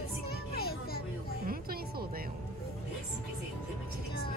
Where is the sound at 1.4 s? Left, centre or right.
Right.